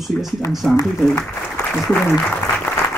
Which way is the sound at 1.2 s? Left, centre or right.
Left.